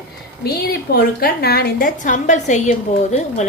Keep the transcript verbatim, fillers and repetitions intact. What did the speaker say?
மீதி பொருட்கள் நான் இந்த சம்பல் செய்யும் போது உங்களுக்கு.